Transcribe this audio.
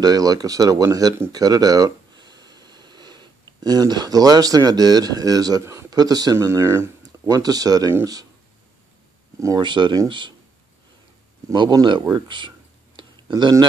Like I said, I went ahead and cut it out. And the last thing I did is I put the SIM in there, went to settings, more settings, mobile networks, and then